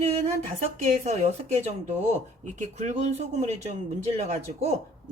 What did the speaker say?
한 5개에서 6개 정도 이렇게 굵은 소금을 좀 문질러 가지고.